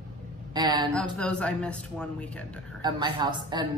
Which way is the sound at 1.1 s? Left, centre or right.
Centre.